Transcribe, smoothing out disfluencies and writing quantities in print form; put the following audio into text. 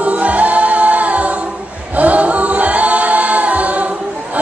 Oh.